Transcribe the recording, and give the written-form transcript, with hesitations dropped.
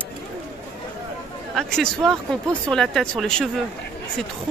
Accessoires qu'on pose sur la tête, sur les cheveux. C'est trop.